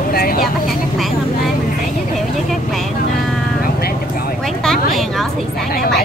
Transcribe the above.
Xin chào tất cả các bạn, hôm nay mình sẽ giới thiệu với các bạn quán 8.000 ở thị xã Ngã Bảy.